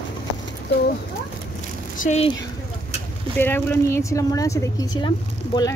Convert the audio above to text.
তো সেই বেড়াগুলো নিয়েছিলাম, মনে আছে, দেখিয়েছিলাম, বললাম।